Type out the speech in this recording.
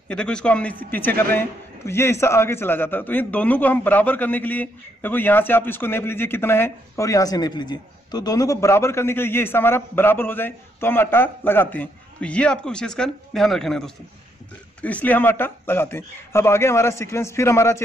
ये देखो इसको हम पीछे कर रहे हैं तो ये हिस्सा आगे चला जाता है। तो ये दोनों को हम बराबर करने के लिए देखो यहाँ से आप इसको नाप लीजिए कितना है और यहाँ से नाप लीजिए, तो दोनों को बराबर करने के लिए ये हिस्सा हमारा बराबर हो जाए तो हम आटा लगाते हैं। तो ये आपको विशेषकर ध्यान रखना है दोस्तों, तो इसलिए हम आटा लगाते हैं। अब आगे हमारा सीक्वेंस फिर हमारा।